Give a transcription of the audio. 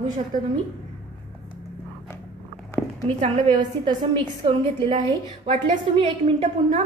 बघू शकता तुम्ही, मी चांगलं व्यवस्थित असं मिक्स करून घेतलेलं आहे. वाटल्यास तुम्ही 1 मिनिटं पुन्हा.